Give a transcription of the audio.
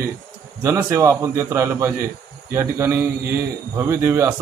जनसेवा आपण देत राहिलं पाहिजे. या ठिकाणी हे भव्य दिव्य असं.